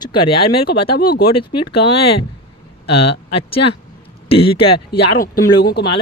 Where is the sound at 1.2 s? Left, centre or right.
Left.